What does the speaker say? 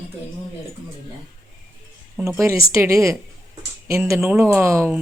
எனக்கு நூல் எடுக்க முடியல. உன்னை போய் ரெஸ்ட் எடு. எந்த நூலும்.